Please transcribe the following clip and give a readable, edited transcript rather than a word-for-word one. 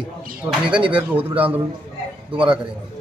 तो ठीक है, नहीं फिर बहुत बड़ा आंदोलन दोबारा करेंगे।